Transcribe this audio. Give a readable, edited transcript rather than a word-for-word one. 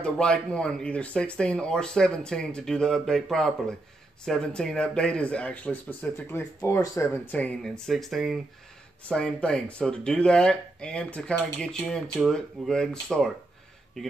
The right one, either 16 or 17, to do the update properly. 17 update is actually specifically for 17, and 16, same thing. So to do that and to kind of get you into it, we'll go ahead and start. You can